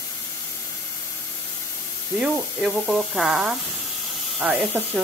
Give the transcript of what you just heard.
Viu? Eu vou colocar essa.